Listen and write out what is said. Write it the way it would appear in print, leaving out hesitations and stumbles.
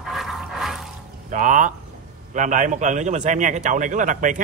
Đó, làm lại một lần nữa cho mình xem nha. Cái chậu này rất là đặc biệt ha.